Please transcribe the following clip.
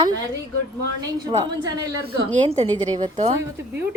Very good morning, ಶುಭ ಮುಂಜಾನೆ ಎಲ್ಲರಿಗೂ. ಏನು ತಂದಿದ್ದೀರಾ ಇವತ್ತು? ಇವತ್ತು.